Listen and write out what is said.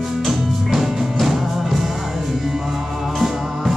Alma.